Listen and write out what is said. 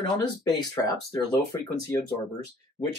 Known as bass traps. They're low frequency absorbers, which